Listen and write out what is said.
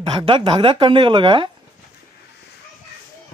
धक धक धक धक करने लगा है।